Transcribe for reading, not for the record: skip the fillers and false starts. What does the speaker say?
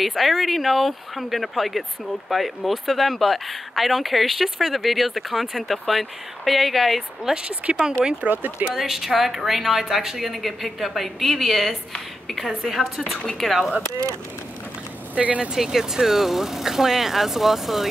I already know I'm gonna probably get smoked by most of them, but I don't care. It's just for the videos, the content, the fun. But yeah, you guys, let's just keep on going throughout the day. Brother's truck right now, it's actually gonna get picked up by Devious because they have to tweak it out a bit. They're gonna take it to Clint as well so